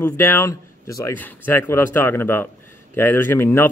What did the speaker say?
Move down, just like exactly what I was talking about. Okay, there's gonna be nothing.